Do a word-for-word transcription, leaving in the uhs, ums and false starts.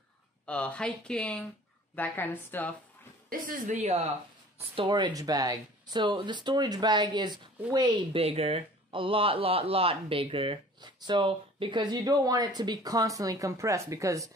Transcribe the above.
uh, hiking, that kind of stuff. This is the uh, storage bag. So the storage bag is way bigger, a lot, lot, lot bigger. So, because you don't want it to be constantly compressed, because